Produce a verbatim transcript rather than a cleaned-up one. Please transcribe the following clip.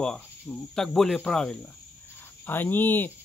Так более правильно. Они.